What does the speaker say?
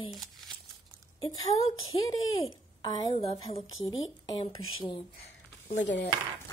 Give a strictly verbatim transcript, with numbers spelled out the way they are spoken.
It's Hello Kitty! I love Hello Kitty and Pusheen. Look at it.